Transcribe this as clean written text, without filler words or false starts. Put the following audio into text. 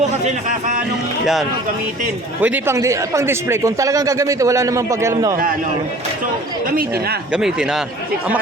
Kasi nakakaanong Yan. ano, gamitin. Pwede pang display. Kung talagang gagamitin, wala namang pakialam, no? Ano. So, gamitin na. Gamitin na. Ang